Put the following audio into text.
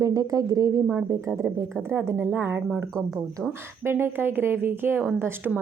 ಬೆಂಡೆಕಾಯಿ ಗ್ರೇವಿ ಮಾಡಬೇಕಾದ್ರೆ ಬೇಕಾದರೆ ಅದನ್ನೆಲ್ಲ ಆ್ಯಡ್ ಮಾಡ್ಕೊಬೋದು. ಬೆಂಡೆಕಾಯಿ ಗ್ರೇವಿಗೆ ಒಂದಷ್ಟು.